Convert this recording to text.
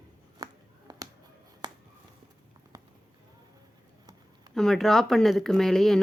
நம்ம ட்ரா பண்ணதுக்கு மேலேயே என்ன